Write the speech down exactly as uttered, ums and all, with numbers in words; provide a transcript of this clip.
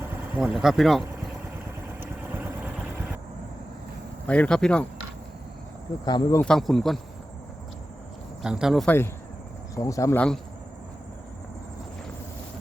หมดแล้วครับพี่น้อง ไปกันครับพี่น้อง เดี๋ยวขามไปเบิ่งฟังผุนก่อน ต่างทางรถไฟ สองสามหลัง